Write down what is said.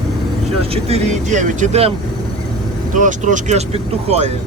Зараз 4,9 ідемо, то аж трошки аж підтухає.